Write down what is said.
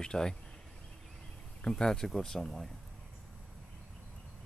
Day compared to good sunlight.